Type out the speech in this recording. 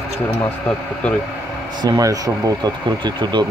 Термостат, который снимали, чтобы болт открутить удобнее.